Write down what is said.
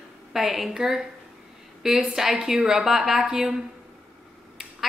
By Anker. BoostIQ Robot Vacuum. I